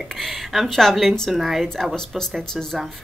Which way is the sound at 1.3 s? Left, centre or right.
Centre.